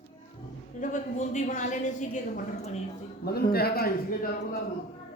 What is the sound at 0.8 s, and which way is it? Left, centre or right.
A woman's voice, left.